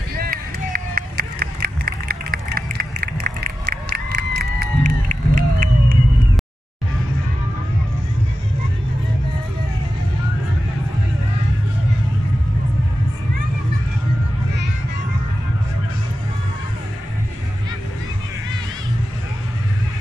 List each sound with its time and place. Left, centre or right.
0.1 s run: right